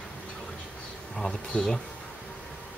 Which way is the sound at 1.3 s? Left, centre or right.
Left.